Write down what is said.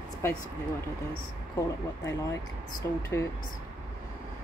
It's basically what it is. Call it what they like. Stall Turks.